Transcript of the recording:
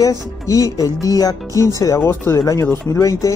Y el día 15 de agosto del año 2020.